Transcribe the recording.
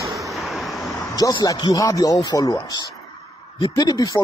Just like you have your own followers. The PDP